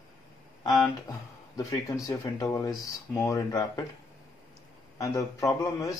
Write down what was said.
And the frequency of interval is more in rapid. And the problem is